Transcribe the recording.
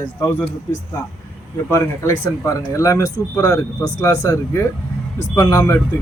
1000 rupees தான். இங்கே பாருங்கள், கலெக்ஷன் பாருங்கள், எல்லாமே சூப்பராக இருக்குது, ஃபஸ்ட் கிளாஸாக இருக்குது. மிஸ் பண்ணாமல் எடுத்து.